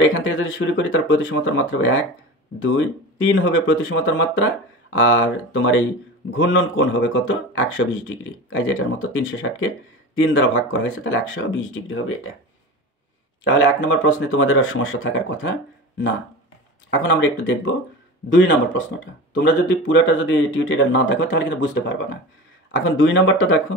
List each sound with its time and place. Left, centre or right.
0.2 s speech: left
13.4 s speech: left
16.9 s speech: left